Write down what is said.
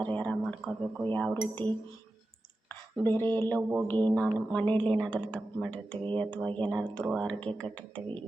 ಪರಿಹಾರ ಮಾಡ್ಕೋಬೇಕು, ಯಾವ ರೀತಿ ಬೇರೆ ಎಲ್ಲೋ ಹೋಗಿ ನಾನು ಮನೇಲಿ ಏನಾದರೂ ತಪ್ಪು ಮಾಡಿರ್ತೀವಿ ಅಥವಾ ಏನಾದರೂ ಹರಕೆ ಕಟ್ಟಿರ್ತೀವಿ.